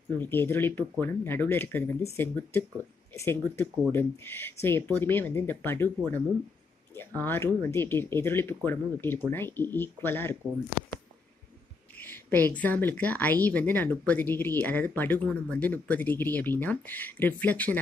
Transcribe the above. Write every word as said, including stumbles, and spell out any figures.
உங்களுக்கு எதிரொலிப்பு கோணம், நடுவில் இருக்கிறது வந்து செங்குத்து செங்குத்து கோடு. ஸோ எப்போதுமே வந்து இந்த படுகோணமும் ஆறும் வந்து எப்படி, எதிரொலிப்பு கோணமும் எப்படி இருக்கும்னா ஈக்குவலாக இருக்கும். இப்போ எக்ஸாம்பிளுக்கு ஐ வந்து நான் முப்பது டிகிரி, அதாவது படுகோணம் வந்து முப்பது டிகிரி அப்படின்னா ரிஃப்ளெக்ஷன்.